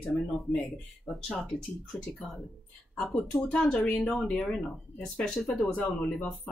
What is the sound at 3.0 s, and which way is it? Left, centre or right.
Speech, centre.